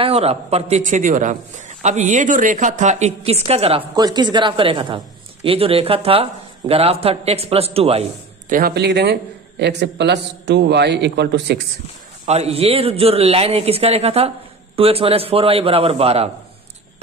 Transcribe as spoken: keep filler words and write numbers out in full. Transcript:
हो रहा, प्रतिच्छेदी हो रहा। अब ये जो रेखा था ये किसका ग्राफ, किस ग्राफ का रेखा था, ये जो रेखा था ग्राफ था x plus two Y, तो यहाँ पे लिख देंगे x plus two y equal to six. और ये जो लाइन है किसका रेखा था, two x minus four y बराबर बारह।